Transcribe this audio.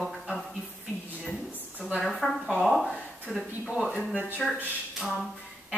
Book of Ephesians. It's a letter from Paul to the people in the church.